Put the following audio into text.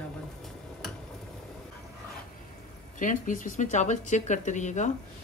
Friends, बीच बीच में चावल check करते रहिएगा।